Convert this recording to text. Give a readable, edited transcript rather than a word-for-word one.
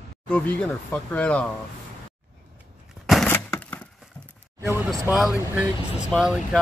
Go vegan or fuck right off. Yeah, we're the smiling pigs, the smiling cows.